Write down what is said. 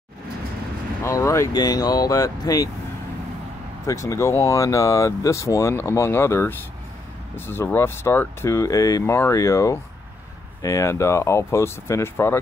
All right, gang, all that paint fixing to go on this one, among others. This is a rough start to a Mario, and I'll post the finished product.